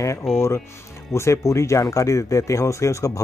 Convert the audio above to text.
हैं और उसे पूरी जानकारी देते हैं, उसे उसका।